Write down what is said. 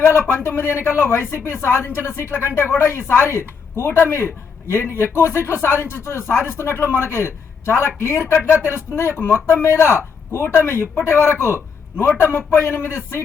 2019 ఎన్నికల్లో వైసీపీ సాధించిన సీట్ల కంటే కూడా ఈసారి కూటమి ఎక్కువ సీట్లు సాధిస్తున్నట్లు మనకి చాలా క్లియర్ కట్ గా తెలుస్తుంది. మొత్తం మీద కూటమి ఇప్పటి వరకు 138 సీట్లు.